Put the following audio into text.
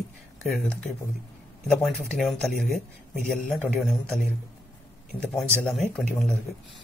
கீழே இருக்கிறது கீழ்ப்பகுதி. இந்த பாயிண்ட் 15 mm தள்ளி இருக்குது, மீதி எல்லாம் 21 mm தள்ளி இருக்குது. இந்த பாயிண்ட்ஸ் எல்லாமே 21 இருக்குது.